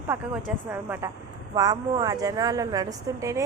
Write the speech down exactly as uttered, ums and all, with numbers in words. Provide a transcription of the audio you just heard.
పక్కకు వచ్చేస్తున్నాను అనమాట. వామ్మో, ఆ జనాలు నడుస్తుంటేనే.